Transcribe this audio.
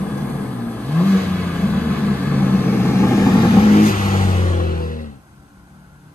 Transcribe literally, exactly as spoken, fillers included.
(no speech)